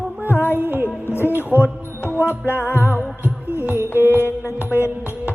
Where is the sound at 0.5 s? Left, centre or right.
Right.